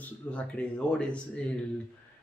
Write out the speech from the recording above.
Los acreedores, el